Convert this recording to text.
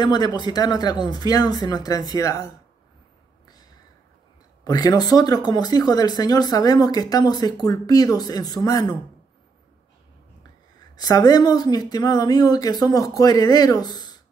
Depositar nuestra confianza en nuestra ansiedad. Porque nosotros como hijos del Señor sabemos que estamos esculpidos en su mano. Sabemos, mi estimado amigo, que somos coherederos.